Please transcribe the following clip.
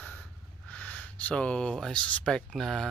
So I suspect na.